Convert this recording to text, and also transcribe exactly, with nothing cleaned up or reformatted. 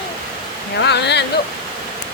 อย่าว่านั่นลูก.